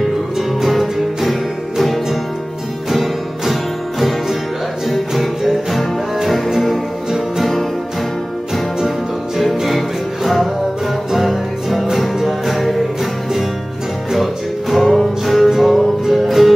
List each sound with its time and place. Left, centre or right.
0.7 s music: centre
2.9 s music: centre
4.8 s music: centre
9.7 s music: centre
14.1 s music: centre
14.8 s music: centre